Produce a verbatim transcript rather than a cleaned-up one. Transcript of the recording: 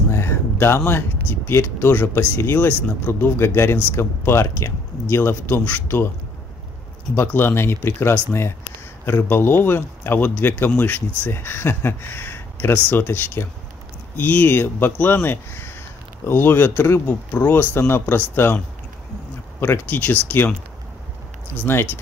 Дама теперь тоже поселилась на пруду в Гагаринском парке. Дело в том, что бакланы, они прекрасные рыболовы, а вот две камышницы, красоточки. И бакланы ловят рыбу просто-напросто, практически, знаете,